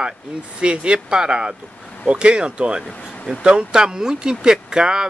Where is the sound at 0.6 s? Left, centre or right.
Right.